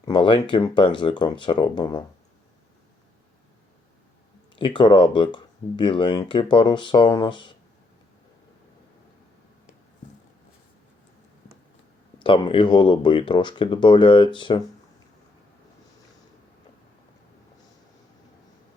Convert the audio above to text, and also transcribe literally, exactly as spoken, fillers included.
Маленьким пензликом це робимо. І кораблик. Біленький паруса у нас. Там і голубий трошки додається.